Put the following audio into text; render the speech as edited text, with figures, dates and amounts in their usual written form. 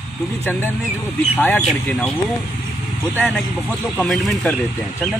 क्योंकि चंदन ने जो दिखाया करके ना, वो होता है ना कि बहुत लोग कमिटमेंट कर देते हैं। चंदन।